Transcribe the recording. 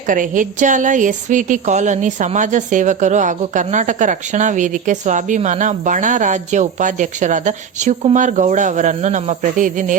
ಹೆಜ್ಜಾಲ ಎಸ್ವಿಟಿ colony ಸಮಾಜ ಸೇವಕರು ಹಾಗೂ ಕರ್ನಾಟಕ ರಕ್ಷಣಾ ವೇದಿಕೆ ಸ್ವಾಭಿಮಾನ ಬಣ ರಾಜ್ಯ ಉಪಾಧ್ಯಕ್ಷರಾದ ಶಿವಕುಮಾರ್ ಗೌಡ ಅವರನ್ನು ನಮ್ಮ ಪ್ರತಿನಿಧಿ.